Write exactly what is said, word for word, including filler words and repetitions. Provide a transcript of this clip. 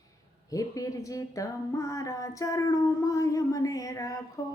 હે પીરજી, તમારા ચરણોમાં અમને રાખો.